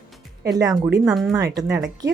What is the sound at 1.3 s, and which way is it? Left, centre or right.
Speech, centre.